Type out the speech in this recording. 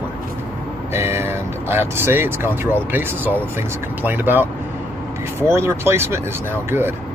And I have to say, it's gone through all the paces, all the things it complained about before the replacement is now good.